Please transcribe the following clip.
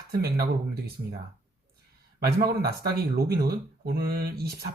같은 맥락으로 보면 되겠습니다. 마지막으로 나스닥의 로빈후드 오늘 24.